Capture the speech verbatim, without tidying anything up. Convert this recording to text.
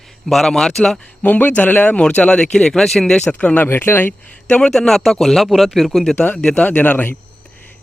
बारा मार्चला मुंबईत झालेल्या मोर्चाला देखील एकनाथ शिंदे शेतकऱ्यांना भेटले नाहीत. त्यामुळे त्यांना आता कोल्हापुरात फिरकून देता देता देणार नाही.